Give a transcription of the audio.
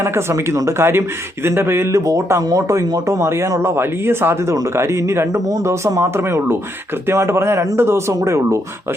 ശ്രമിക്കുന്നുണ്ട്. കാര്യം ഇതിന്റെ പേരിൽ വോട്ട് അങ്ങോട്ടോ ഇങ്ങോട്ടോ മറിയാനുള്ള വലിയ സാധ്യത ഉണ്ട്. കാര്യം ഇനി 2-3 ദിവസം മാത്രമേ ഉള്ളൂ. കൃത്യമായിട്ട് പറഞ്ഞാൽ 2 ദിവസം കൂടെ ഉള്ളൂ.